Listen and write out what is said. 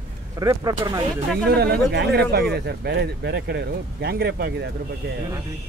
Rape ಪ್ರಕರಣ ಆಗಿದೆ. ಬೆಂಗಳೂರಲ್ಲಿ ಗ್ಯಾಂಗ್ ರೇಪ್ ಆಗಿದೆ ಸರ್, ಬೇರೆ ಬೇರೆ ಕಡೆಯವರು ಗ್ಯಾಂಗ್ ರೇಪ್ ಆಗಿದೆ, ಅದ್ರ ಬಗ್ಗೆ.